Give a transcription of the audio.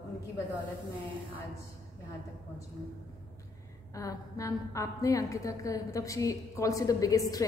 उनकी बदौलत मैं आज यहाँ तक पहुँची हूँ। मैम, आपने अंकिता का मतलब she calls you the biggest.